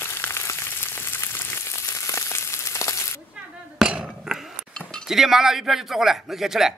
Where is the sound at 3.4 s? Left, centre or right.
Centre.